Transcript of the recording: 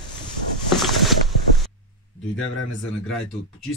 Дойде време за наградите от.